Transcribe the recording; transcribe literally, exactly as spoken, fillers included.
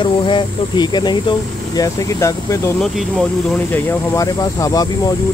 वो है तो ठीक है, नहीं तो जैसे कि डग पे दोनों चीज़ मौजूद होनी चाहिए। अब हमारे पास हवा भी मौजूद।